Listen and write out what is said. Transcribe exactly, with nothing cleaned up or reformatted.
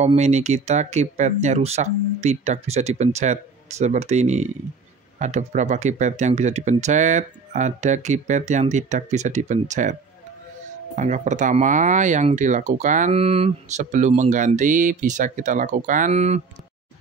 Mini kita keypadnya rusak, tidak bisa dipencet seperti ini. Ada beberapa keypad yang bisa dipencet, ada keypad yang tidak bisa dipencet. Langkah pertama yang dilakukan sebelum mengganti bisa kita lakukan.